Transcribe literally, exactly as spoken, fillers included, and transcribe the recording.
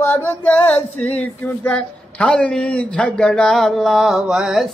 परदेसी क्यों ते ठाली झगड़ा लावे।